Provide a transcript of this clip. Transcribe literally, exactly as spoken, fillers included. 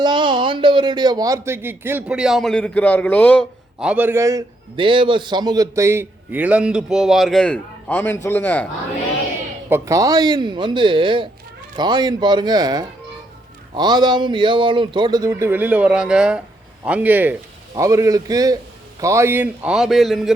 ஆண்டவருடைய வார்த்தைக்கு கீழ்ப்படியாமல் இருக்கிறார்களோ அவர்கள் தேவ சமூகத்தை இழந்து போவார்கள். ஆமென் சொல்லுங்க. இப்ப காயின் வந்து காயின் பாருங்க, ஆதாமும் ஏவாளும் தோட்டத்தை விட்டு வெளியில வராங்க. அங்கே அவர்களுக்கு காயின் ஆபேல் என்கிற.